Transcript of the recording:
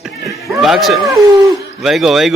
ભાગશે. વાઈગો વાઈગો.